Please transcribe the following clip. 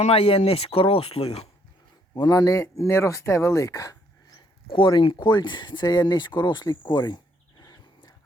Вона є низькорослою, вона не росте велика. Корінь кольць — це є низькорослий корінь.